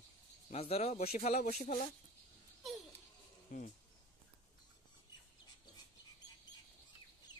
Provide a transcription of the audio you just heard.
মাছ ধরো, বসি ফেলো, বসি ফেলো। হুম।